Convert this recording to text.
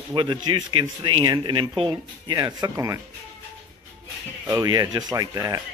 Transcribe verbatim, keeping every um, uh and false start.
Where the juice gets to the end, and then pull, yeah, suck on it. Oh yeah, just like that.